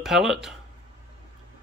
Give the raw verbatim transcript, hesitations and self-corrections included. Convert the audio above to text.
Palette.